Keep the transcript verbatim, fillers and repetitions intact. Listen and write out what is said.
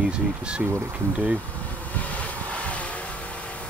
Easy to see what it can do.